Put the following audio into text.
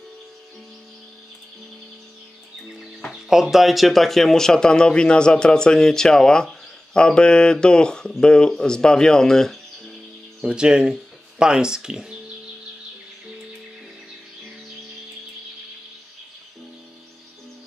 Oddajcie takiemu szatanowi na zatracenie ciała, aby duch był zbawiony w dzień pański.